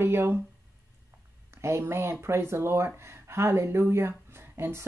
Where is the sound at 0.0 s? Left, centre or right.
Right.